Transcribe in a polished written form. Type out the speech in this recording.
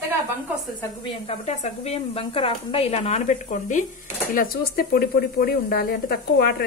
బంక వస్తుంది సగ్గుబియ్యం కాబట్టి ఆ సగ్గుబియ్యం బంక రాకుండా ఇలా నానబెట్టుకోండి. ఇలా చూస్తే పొడి పొడి పొడి ఉండాలి, అంటే తక్కువ వాటర్.